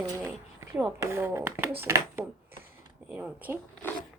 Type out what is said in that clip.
때문에 필요가 별로 필요성이 없고, 이렇게.